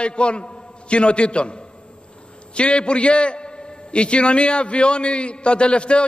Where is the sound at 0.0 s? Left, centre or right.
Left.